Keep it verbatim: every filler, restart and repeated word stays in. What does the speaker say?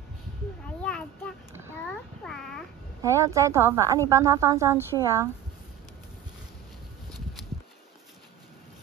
还要摘头发。还要摘头发啊！你帮他放上去啊。